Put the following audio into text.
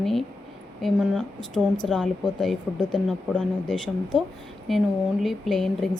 ఏమన్నా స్టోన్స్ రాలిపోతాయి ఫుడ్ తిన్నప్పుడు అనే ఉద్దేశంతో నేను only plain rings.